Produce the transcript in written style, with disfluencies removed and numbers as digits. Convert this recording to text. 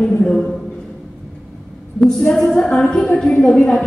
घडवलं. दुसऱ्याचं जर आणखी कठीण नवीन.